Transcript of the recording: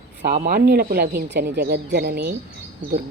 సామాన్యులకు లభించని జగజ్జనని.